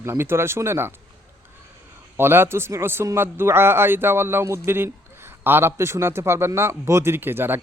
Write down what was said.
না, মৃতরা শুনে না। ওয়ালা তুসমিউ সুম্মাদ দুআ ইযা ওয়াল্লাউ মুদবিরিন, আর আপনি শোনাতে পারবেন না বধিরকে, যারা।